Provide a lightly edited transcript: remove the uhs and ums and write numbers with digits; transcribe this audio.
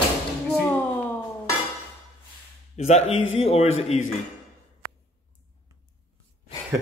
You see? Whoa. Is that easy or is it easy?